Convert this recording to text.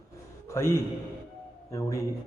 거의 우리.